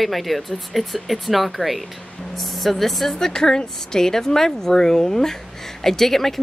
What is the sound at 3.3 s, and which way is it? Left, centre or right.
Speech, left.